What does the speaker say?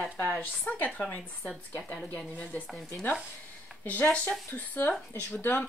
La page 197 du catalogue annuel de Stampin' Up. J'achète tout ça. Je vous donne